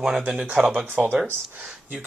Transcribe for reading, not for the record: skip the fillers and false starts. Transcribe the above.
One of the new Cuttlebug folders. You